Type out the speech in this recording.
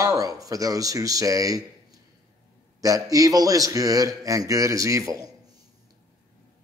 Sorrow for those who say that evil is good and good is evil.